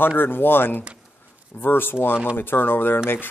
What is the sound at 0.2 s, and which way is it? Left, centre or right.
Speech, left.